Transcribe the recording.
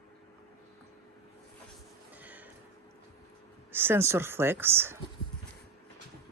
Сенсор Flex.